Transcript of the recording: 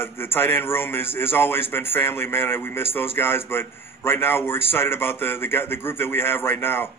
The tight end room is always been family, man. We miss those guys, but right now we're excited about the group that we have right now.